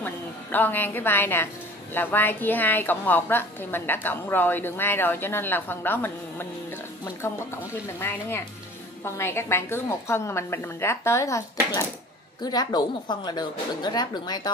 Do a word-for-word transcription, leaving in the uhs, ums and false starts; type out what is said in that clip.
Mình đo ngang cái vai nè, là vai chia hai cộng một đó, thì mình đã cộng rồi đường may rồi, cho nên là phần đó mình mình mình không có cộng thêm đường may nữa nha. Phần này các bạn cứ một phân mình mình mình ráp tới thôi, tức là cứ ráp đủ một phân là được, đừng có ráp đường may to.